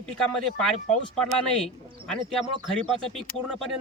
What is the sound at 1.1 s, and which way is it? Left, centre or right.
Speech, centre.